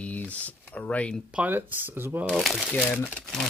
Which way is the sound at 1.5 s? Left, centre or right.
Right.